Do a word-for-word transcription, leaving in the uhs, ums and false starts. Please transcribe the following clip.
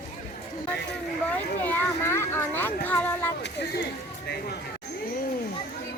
নতুন বই পেয়ে আমার অনেক ভালো লাগছে।